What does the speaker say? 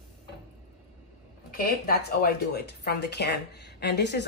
Okay, that's how I do it from the can. And this is